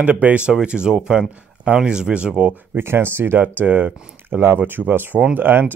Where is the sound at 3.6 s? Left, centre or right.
Right.